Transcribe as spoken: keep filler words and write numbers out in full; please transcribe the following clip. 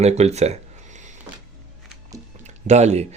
Кольце. Далі.